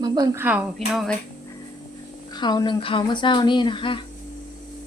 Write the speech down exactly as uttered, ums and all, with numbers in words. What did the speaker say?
มาเบิ่งข้าวพี่น้องเอ้ย ข้าวนึ่งข้าวเมื่อเช้านี้นะคะ